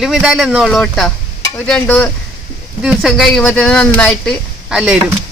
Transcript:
ഇതലന്നോളൂ കേട്ടോ. ഒരു 2 ദിവസം കഴിയുമ്പോൾ തന്നെ നന്നായിട്ട് അലരും.